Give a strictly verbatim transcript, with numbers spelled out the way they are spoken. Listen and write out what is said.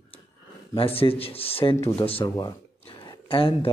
message sent to the server. And the